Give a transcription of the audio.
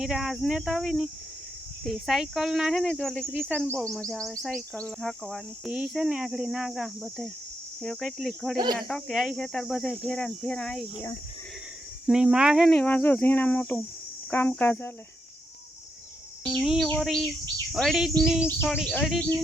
મીરા આજ ને તો આવી ની તે સાયકલના હે ને, તો ઓલી ક્રિશાને બહુ મજા આવે સાયકલ હાંકવાની. એ છે ને આગળ નાગા બધે એ કેટલી ઘડીના ટકે આવી છે, તાર બધે ભેરા ને ભેરા આવી ગયા. ની માં હે ને વાંજો ઝીણા મોટું કામકાજ હાલે. ની ઓરી અડીદની થોડી અડીદની.